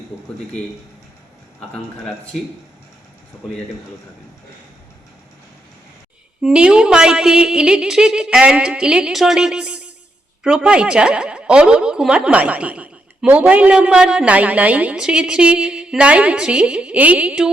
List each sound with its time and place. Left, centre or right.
6.4 s speech: centre
9.6 s a sound: centre
10.4 s a woman's voice: centre
14.9 s speech: centre